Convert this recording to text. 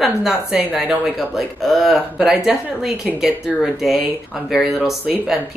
I'm not saying that I don't wake up like, ugh, but I definitely can get through a day on very little sleep, and